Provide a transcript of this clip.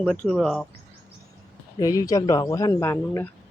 เบิดซุดอก เหลืออยู่จักดอกบ่ทันบานเบิ่งเด้อ